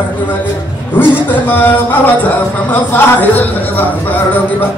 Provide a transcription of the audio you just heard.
Adéwálé. Wípé máa bàtà màmá fàáyé lẹ́wà bá rọ́gíbá.